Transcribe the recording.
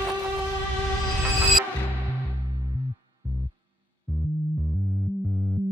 (no speech)